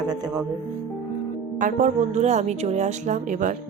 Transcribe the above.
লাগাতে হবে। তারপর বন্ধুরা আমি চলে আসলাম এবার।